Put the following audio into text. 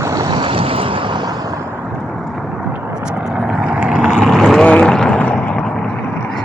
এবং।